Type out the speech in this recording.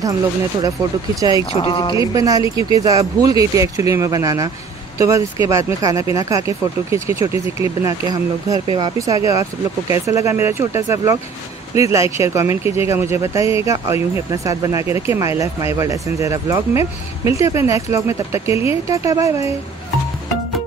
हम लोग ने थोड़ा फ़ोटो खींचा, एक छोटी सी क्लिप बना ली क्योंकि भूल गई थी एक्चुअली मैं बनाना। तो बस इसके बाद में खाना पीना खा के फ़ोटो खींच के छोटी सी क्लिप बना के हम लोग घर पे वापस आ गए। आप सब लोग को कैसा लगा मेरा छोटा सा vlog, please like share comment कीजिएगा, मुझे बताइएगा। और यूँ ही अपना साथ बना के रखिए my life my world Ahsan Zehra vlog में। मिलते हैं अपने नेक्स्ट व्लॉग में, तब तक के लिए tata bye bye.